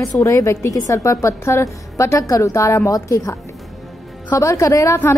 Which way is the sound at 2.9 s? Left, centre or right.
Left.